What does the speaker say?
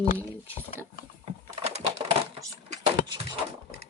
Deneyelim şurada. Şu.